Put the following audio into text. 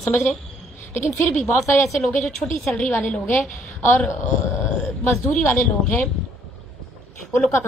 समझ रहे हैं? लेकिन फिर भी बहुत सारे ऐसे लोग हैं जो छोटी सैलरी वाले लोग हैं और मजदूरी वाले लोग हैं, वो लोग का।